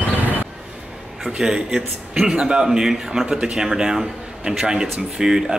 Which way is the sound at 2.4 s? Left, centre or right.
Right.